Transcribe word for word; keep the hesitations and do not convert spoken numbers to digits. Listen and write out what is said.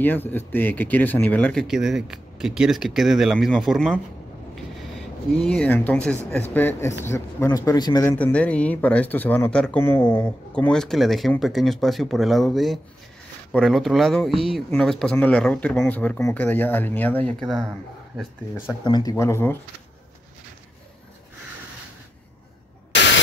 Este, que quieres anivelar, que quede, que quieres que quede de la misma forma. Y entonces, espe-, es, bueno, espero y si me dé a entender. Y para esto se va a notar cómo, cómo es que le dejé un pequeño espacio por el lado de, por el otro lado. Y una vez pasándole al router, vamos a ver cómo queda ya alineada. Ya queda, este, exactamente igual los dos.